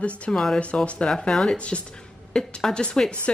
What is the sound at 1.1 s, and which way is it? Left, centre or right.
A woman's voice, centre.